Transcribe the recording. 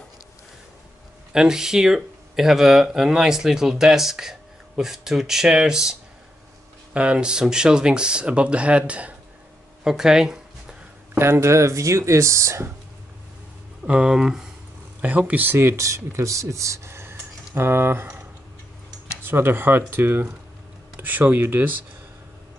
And here you have a nice little desk with two chairs and some shelvings above the head. Okay, and the view is, I hope you see it, because it's rather hard to show you this.